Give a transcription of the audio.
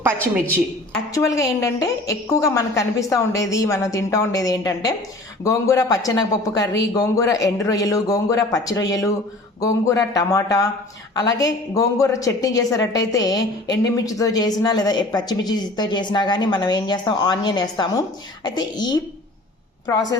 పచ్చిమిర్చి. యాక్చువల్గా ఏంటంటే ఎక్కువగా మనకు కనిపిస్తూ ఉండేది, మనం తింటూ ఉండేది ఏంటంటే గోంగూర పచ్చెనగపప్పు కర్రీ, గోంగూర ఎండు రొయ్యలు, గోంగూర పచ్చి రొయ్యలు, గోంగూర టమాటా, అలాగే గోంగూర చట్నీ చేసేటట్టయితే ఎండుమిర్చితో చేసినా లేదా పచ్చిమిర్చితో చేసినా కానీ మనం ఏం చేస్తాం, ఆనియన్ వేస్తాము. అయితే ఈ ప్రాసెస్.